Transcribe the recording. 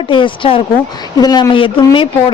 டேஸ்ட்டாக இருக்கும். இதில் நம்ம எதுவுமே போட.